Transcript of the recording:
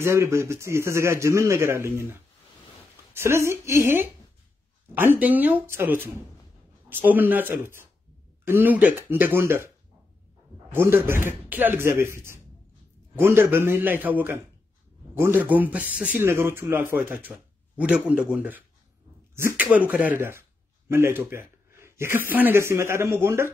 ለእግዚአብሔር የተዘጋጀ ምን ነገር አለኝና። ስለዚህ ይሄ አንደኛው ጸሎት ነው። ጾምና ጸሎት። እንውደቅ እንደ ጎንደር። ጎንደር በርከክ ይላል እግዚአብሔር ፊት። ጎንደር በምህላ የታወቀ ነው። ጎንደር ጎንበስ ሲል ነገሮች ሁሉ አልፈው አይታችኋል። ውደቁ እንደ ጎንደር፣ ዝቅ በሉ ከዳር ዳር መላ ኢትዮጵያ። የከፋ ነገር ሲመጣ ደግሞ ጎንደር።